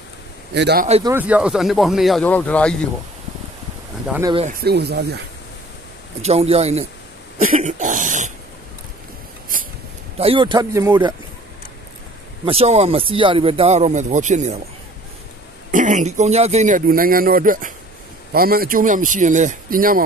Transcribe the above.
အဲဒါအဲ့သူတို့စီကဥစ္စာနှစ်ပေါင်း200ကျော်လောက်တရားကြီးတွေပေါ့။ဒါနဲ့ပဲစိတ်ဝင်စားစရာအကြောင်းတရားရင်းနဲ့ဒါကြီးကိုထပ်ပြင်ဖို့တဲ့မလျှောက်ရမစီးရတွေပဲတားရတော့မယ့်သဘောဖြစ်နေတာပေါ့။ဒီကုန်ကြသိနဲ့အတူနိုင်ငံတော်အတွက်ဘာမှအကျိုးမြတ်မရှိရင်လဲပညာမှာ။